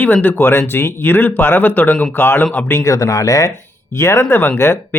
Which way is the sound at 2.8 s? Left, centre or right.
Left.